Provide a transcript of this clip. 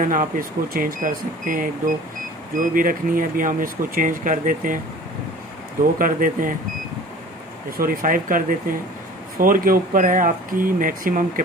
आप इसको चेंज कर सकते हैं, 1 2 जो भी रखनी है। अभी हम इसको चेंज कर देते हैं, 2 कर देते हैं, सॉरी 5 कर देते हैं। 4 के ऊपर है आपकी मैक्सिमम।